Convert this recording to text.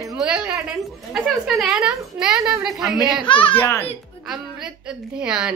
Mughal garden. अच्छा, उसका नया नाम रखा गया है। उद्यान। अमृत उद्यान।